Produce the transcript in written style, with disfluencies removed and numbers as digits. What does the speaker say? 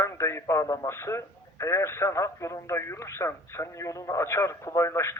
Deyip ağlaması, eğer sen hak yolunda yürürsen senin yolunu açar, kolaylaştırır.